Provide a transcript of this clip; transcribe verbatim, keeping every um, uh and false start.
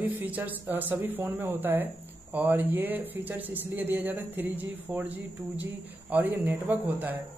Features सभी phone में होता है और ये फीचर्स इसलिए दिया जाता है three G, four G, two G और ये नेटवर्क होता है।